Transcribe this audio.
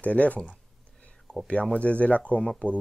Teléfono. Copiamos desde la coma por